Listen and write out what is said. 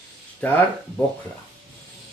Star বখরা।